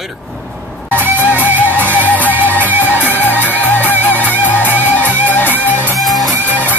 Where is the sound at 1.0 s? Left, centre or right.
Right.